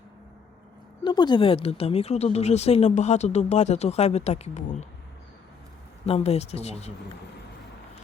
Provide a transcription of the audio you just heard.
Ну, буде видно там. Якщо то дуже сильно багато довбати, то хай би так і було. Нам вистачить. То може зробити.